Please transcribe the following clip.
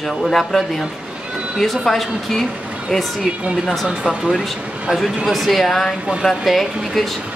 Olhar para dentro. E isso faz com que essa combinação de fatores ajude você a encontrar técnicas.